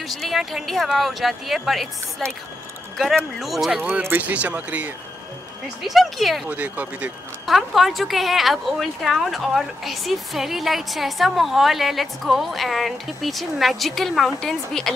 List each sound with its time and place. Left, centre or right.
0.1 s speech: centre
4.0 s speech: right
5.9 s speech: centre
6.4 s speech: centre
7.4 s speech: centre